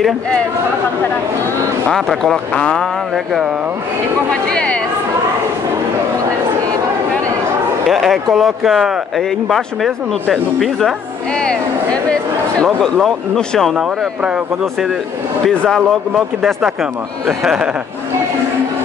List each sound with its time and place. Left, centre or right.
1.9 s speech: centre
4.3 s speech: centre
7.9 s speech: centre
12.8 s speech: centre
14.2 s speech: centre
15.4 s speech: centre
17.3 s speech: centre